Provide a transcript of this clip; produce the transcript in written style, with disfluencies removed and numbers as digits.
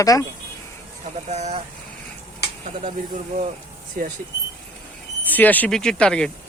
সাদাটা বিক্রি করবো 86। 86 বিক্রির টার্গেট।